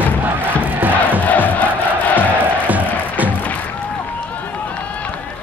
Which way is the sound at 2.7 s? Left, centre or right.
Right.